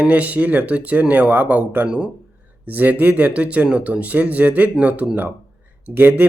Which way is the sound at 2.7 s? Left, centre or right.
Right.